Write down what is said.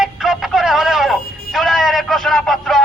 বিক্ষোভ করে হলেও জুলাইয়ের ঘোষণাপত্র।